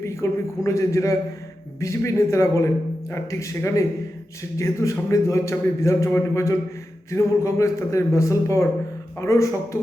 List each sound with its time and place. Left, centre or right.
0.0 s a man's voice: left